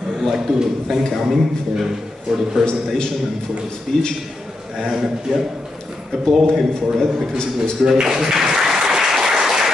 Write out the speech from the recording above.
I would like to thank Amin for the presentation and for the speech, and yeah, applaud him for it because it was great.